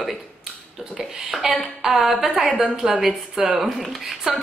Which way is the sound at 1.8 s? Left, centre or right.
Centre.